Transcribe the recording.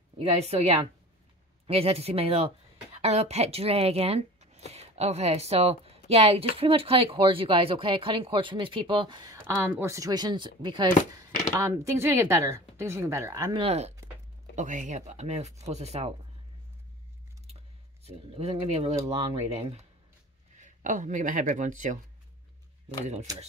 You guys, so yeah. You guys got to see our little pet dragon. Okay, so yeah, just pretty much cutting cords, you guys, okay? Cutting cords from these people or situations because things are going to get better. Things are going to get better. I'm going to, okay, yep, I'm going to close this out soon. It wasn't going to be a really long reading. Oh, I'm going to get my hybrid ones too. We'll do one first.